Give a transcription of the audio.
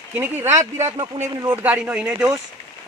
किनकि रात बिरातमा कुनै पनि लोड गाडी नहिँडाइदियोस्।